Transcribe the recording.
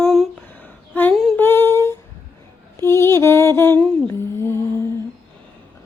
அன்பு பிறரன்பு.